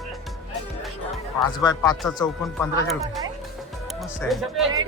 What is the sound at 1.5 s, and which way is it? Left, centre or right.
Speech, centre.